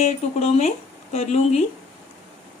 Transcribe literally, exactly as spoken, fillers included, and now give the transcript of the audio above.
टुकड़ों में कर लूँगी।